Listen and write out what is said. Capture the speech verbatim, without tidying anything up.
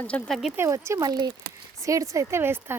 కొంచెం తగ్గితే వచ్చి మళ్ళీ సీడ్స్ అయితే వేస్తాను.